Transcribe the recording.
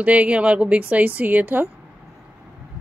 हैं कि हमारे को बिग साइज चाहिए था।